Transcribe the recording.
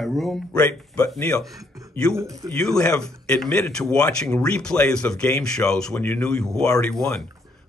Room. Right, but Neil, you have admitted to watching replays of game shows when you knew who already won.